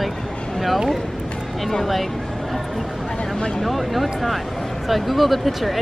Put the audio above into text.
Like, no. And you're like, that's Akon. And I'm like, no, no, it's not. So I Googled the picture.